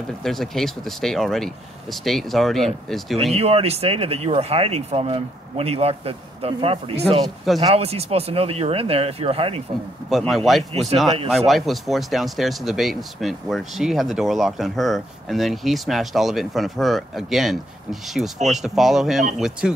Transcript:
There's a case with the state already. The state is already is doing. And you already stated that you were hiding from him when he locked the property. So how was he supposed to know that you were in there if you were hiding from him? But my wife was not. My wife was forced downstairs to the basement where she had the door locked on her, and then he smashed all of it in front of her again, and she was forced to follow him with two.